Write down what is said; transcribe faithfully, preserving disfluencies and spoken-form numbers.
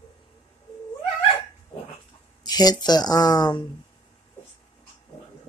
Hit the, um,